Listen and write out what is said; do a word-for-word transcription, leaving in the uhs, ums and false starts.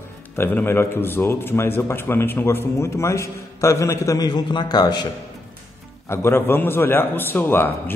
Tá vindo melhor que os outros, mas eu particularmente não gosto muito, mas tá vindo aqui também junto na caixa. Agora vamos olhar o celular. De